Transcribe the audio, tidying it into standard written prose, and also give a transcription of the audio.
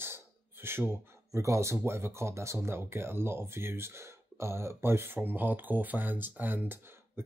For sure, regardless of whatever card that's on, that will get a lot of views, both from hardcore fans and the